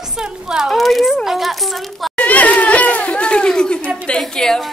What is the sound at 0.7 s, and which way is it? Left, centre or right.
Speech, centre.